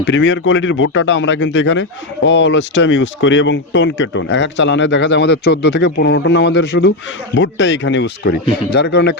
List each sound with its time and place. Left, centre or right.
0.0 s speech: left